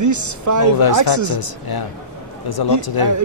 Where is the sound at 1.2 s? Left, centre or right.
Left.